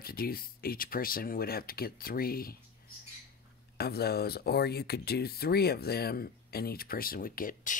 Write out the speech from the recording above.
To do each person would have to get 3 of those, or you could do 3 of them and each person would get